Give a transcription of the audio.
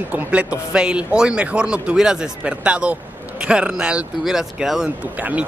Completo fail. Hoy mejor no te hubieras despertado, carnal, te hubieras quedado en tu camita.